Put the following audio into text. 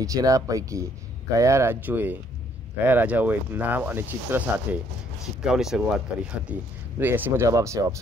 નીચેના પૈકી કયા રાજાઓએ નામ અને ચિત્ર સાથે સિક્કાઓની શરૂઆત કરી હતી? તો 80માં જવાબ આવશે ઓપ્શન.